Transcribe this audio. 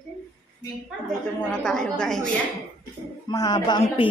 Dito muna tayo, guys. Mahaba ang pila.